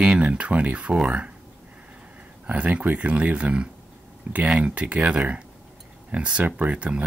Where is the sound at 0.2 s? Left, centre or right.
Right.